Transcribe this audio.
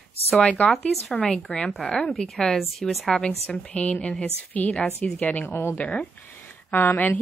So I got these for my grandpa because he was having some pain in his feet as he's getting older. And